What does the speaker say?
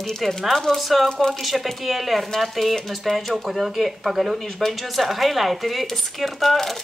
Ir Nablos kokį šepetėlį, ar ne, tai nusprendžiau, kodėlgi pagaliau neišbandžius highlighterį skirtą.